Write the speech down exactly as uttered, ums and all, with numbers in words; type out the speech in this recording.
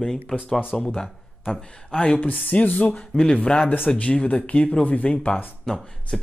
Bem para a situação mudar. Sabe? Ah, eu preciso me livrar dessa dívida aqui para eu viver em paz. Não, você